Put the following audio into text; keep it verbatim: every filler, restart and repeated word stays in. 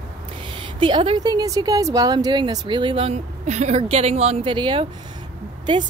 The other thing is, you guys, while I'm doing this really long or getting long video, this